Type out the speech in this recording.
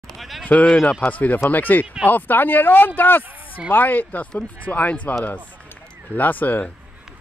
Schöner Pass wieder von Maxi auf Daniel und das 5:1 war das. Klasse.